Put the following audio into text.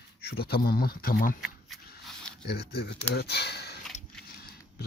Şurada tamam mı? Tamam. Evet.